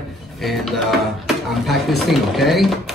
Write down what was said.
and unpack this thing, okay?